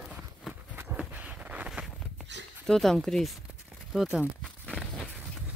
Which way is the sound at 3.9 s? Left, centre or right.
Centre.